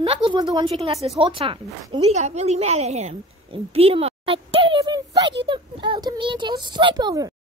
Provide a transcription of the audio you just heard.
Knuckles was the one tricking us this whole time, and we got really mad at him and beat him up. I didn't even invite you to me and Tails' sleepover.